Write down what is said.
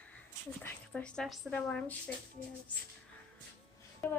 Evet arkadaşlar, sıra varmış, bekliyoruz.